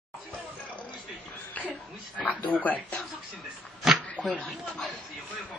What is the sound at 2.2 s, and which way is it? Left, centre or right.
Speech, left.